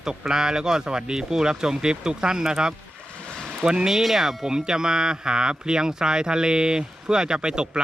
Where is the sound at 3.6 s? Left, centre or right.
Right.